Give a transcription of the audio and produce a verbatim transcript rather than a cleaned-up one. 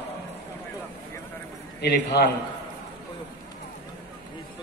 Iliphan.